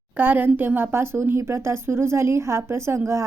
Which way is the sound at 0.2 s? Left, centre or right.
Right.